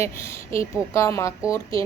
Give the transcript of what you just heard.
এই পোকা মাকড়।